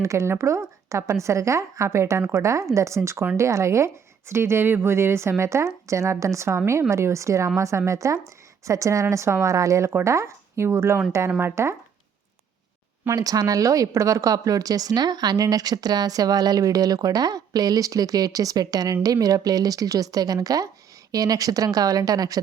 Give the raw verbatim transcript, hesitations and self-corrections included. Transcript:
వెళ్ళినప్పుడు తప్పనిసరిగా ఆ పీఠాన్ని కూడా దర్శించుకోండి. అలాగే శ్రీదేవి భూదేవి సమేత జనార్దన స్వామి మరియు శ్రీరామ సమేత సత్యనారాయణ స్వామి వారి ఆలయాలు కూడా ఈ ఊర్లో ఉంటాయన్నమాట. మన ఛానల్లో ఇప్పటివరకు అప్లోడ్ చేసిన అన్ని నక్షత్ర శివాలయాల వీడియోలు కూడా ప్లేలిస్టులు క్రియేట్ చేసి పెట్టానండి. మీరు ఆ ప్లేలిస్టులు చూస్తే కనుక ఏ నక్షత్రం కావాలంటే ఆ నక్షత్రం.